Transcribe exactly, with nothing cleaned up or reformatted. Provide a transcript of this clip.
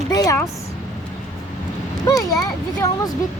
Beyaz. Böyle videomuz bitti.